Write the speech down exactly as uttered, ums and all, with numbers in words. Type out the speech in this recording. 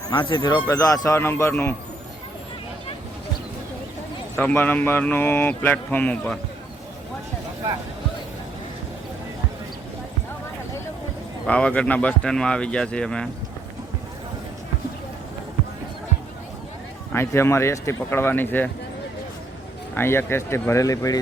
માછીથી રોપે જો આ છ નંબરનું, છ નંબરનું પ્લેટફોર્મ ઉપર. પાવાગઢના બસ સ્ટેન્ડમાં આવી ગયા છીએ અમે. અહીંથી અમારે એસટી પકડવાની છે. અહીં એક એસટી ભરેલી પડી.